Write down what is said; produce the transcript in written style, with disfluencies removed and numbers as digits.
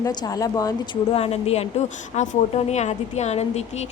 చాలా బాగుంది చూడు ఆనంది అంటూ ఆ ఫోటోని ఆదిత్య ఆనందికి.